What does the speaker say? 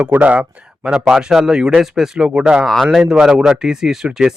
కూడా మన పాఠశాలలో యూడైస్ ప్లస్లో కూడా ఆన్లైన్ ద్వారా కూడా టీసీ ఇష్యూ చేస్తున్నారు.